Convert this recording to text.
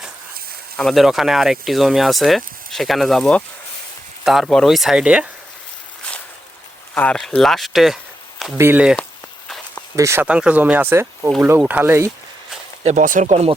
আমাদের ওখানে আর একটি জমি আছে, সেখানে যাব। তারপর ওই সাইডে আর লাস্টে বিলে 20% জমি আছে, ওগুলো উঠালেই এ বছর কর্ম।